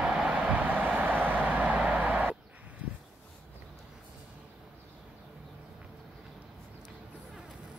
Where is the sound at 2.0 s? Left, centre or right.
Right.